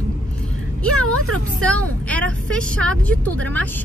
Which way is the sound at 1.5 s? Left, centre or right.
Centre.